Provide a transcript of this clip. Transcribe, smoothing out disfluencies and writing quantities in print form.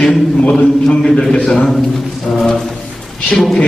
모든 종교들께서는 15K.